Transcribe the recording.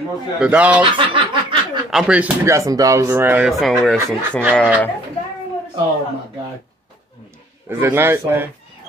The dogs. I'm pretty sure you got some dogs around here somewhere. Some. Oh my God. Is it night?